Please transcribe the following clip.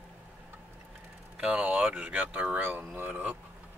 Econo Lodge has got their railing lit up.